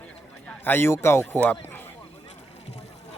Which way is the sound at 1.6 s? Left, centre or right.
Left.